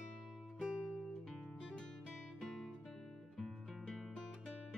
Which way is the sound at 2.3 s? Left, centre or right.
Centre.